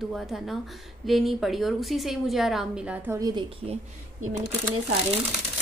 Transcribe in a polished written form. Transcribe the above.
हुआ था ना, लेनी पड़ी और उसी से ही मुझे आराम मिला था। और ये देखिए, ये मैंने कितने सारे।